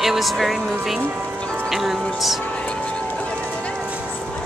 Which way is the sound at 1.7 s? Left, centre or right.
Centre.